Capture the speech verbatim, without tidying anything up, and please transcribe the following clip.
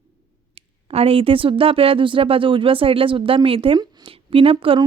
आणि इथे सुद्धा आपल्याला दुसऱ्या बाजू उजव्या साईडला सुद्धा मी इथे पिनअप करून.